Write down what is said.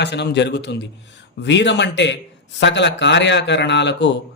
జరుగుతుంది. వీరమంటే సకల కార్యాకరణాలకు.